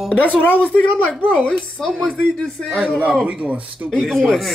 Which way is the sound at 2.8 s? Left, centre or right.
Right.